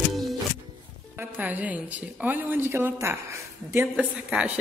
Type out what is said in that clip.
Ela tá, gente. Olha onde que ela tá. Dentro dessa caixa.